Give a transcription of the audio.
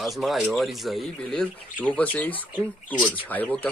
As maiores aí, beleza? Eu vou fazer isso com todas. Aí eu vou estar